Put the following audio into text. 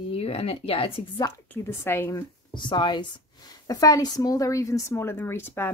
And it's exactly the same size. They're fairly small. They're even smaller than Rita Bear.